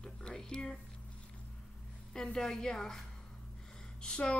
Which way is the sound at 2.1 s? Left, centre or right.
Centre.